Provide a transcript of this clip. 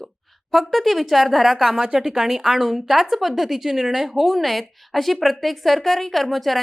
फक्त ती विचारधारा कामाच्या ठिकाणी आणून त्याच पद्धतीचे निर्णय होऊ नयेत अशी प्रत्येक सरकारी कर्मचाऱ्यांची.